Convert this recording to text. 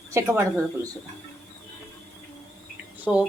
చిక్కబడుతుంది పులుసు.